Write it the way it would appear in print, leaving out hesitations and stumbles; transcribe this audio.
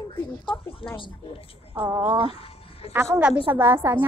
COVID-19. Oh, aku nggak bisa bahasanya.